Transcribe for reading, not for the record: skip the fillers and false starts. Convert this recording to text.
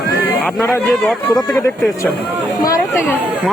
আপনারা যে রথ কোথা থেকে দেখতে এসেছেন? মারো থেকে।